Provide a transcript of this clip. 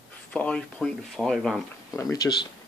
5.5 amp. Let me just